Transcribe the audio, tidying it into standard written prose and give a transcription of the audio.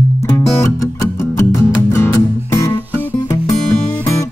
(no speech)